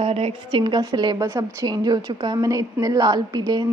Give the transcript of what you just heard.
Racks जिनका syllabus अब change हो चुका है। मैंने इतने लाल पीले।